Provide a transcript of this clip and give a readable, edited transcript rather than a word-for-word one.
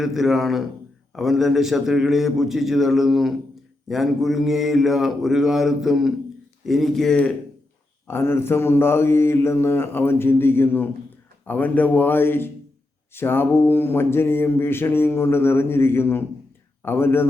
ഉയരത്തിലാണ്. അവൻ തന്റെ ശത്രുക്കളെ പുച്ഛിച്ചു തള്ളുന്നു. ഞാൻ കുലുങ്ങുകയില്ല, ഒരു കാലത്തും എനിക്ക് അനർത്ഥമുണ്ടാകുകയില്ലെന്ന് അവൻ ചിന്തിക്കുന്നു. അവന്റെ വായ് ശാപവും വഞ്ചനയും ഭീഷണിയും കൊണ്ട് നിറഞ്ഞിരിക്കുന്നു. അവന്റെ